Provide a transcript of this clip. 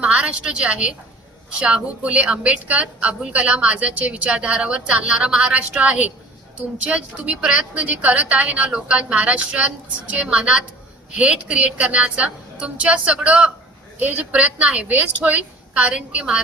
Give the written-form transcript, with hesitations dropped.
महाराष्ट्र जे आहे, शाहू फुले आंबेडकर, अबुल कलाम आझादच्या विचारधारावर चालणारा महाराष्ट्र आहे. तुम्ही प्रयत्न जे करत आहे ना महाराष्ट्रांचे मनात हेट क्रिएट करण्याचा, तुमच्या सगळं हे जे प्रयत्न आहे वेस्ट होईल, कारण की.